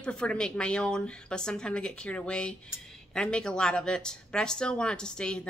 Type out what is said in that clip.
Prefer to make my own, but sometimes I get carried away and I make a lot of it, but I still want it to stay.